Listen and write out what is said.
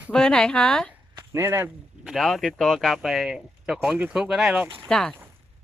เบอร์ไหนคะ นี่แหละเดี๋ยวติดต่อกลับไปเจ้าของ YouTube ก็ได้หรอก จ้ะ